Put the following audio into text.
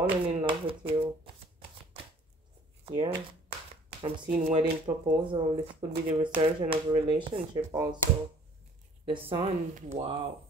Falling in love with you. Yeah. I'm seeing wedding proposal. This could be the resurgence of a relationship also. The sun. Wow.